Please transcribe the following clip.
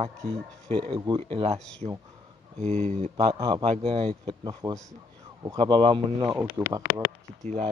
Ki fè relasyon. E pa gen anyen ki fèt nan fòse. Ou kapab a moun nan, ok, ou pa kapab kite l.